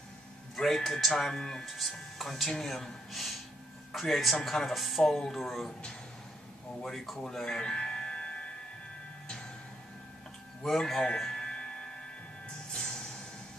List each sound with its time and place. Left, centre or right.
0.6 s speech: centre
1.7 s speech: centre
5.7 s speech: centre
6.8 s speech: centre
7.2 s music: centre
10.6 s speech: centre
11.4 s music: centre